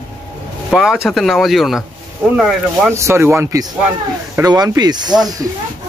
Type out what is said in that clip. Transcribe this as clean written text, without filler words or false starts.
5 হাতের নামাজি ওড়না। ওড়না এটা one, sorry one piece. One piece. এটা one piece. One piece.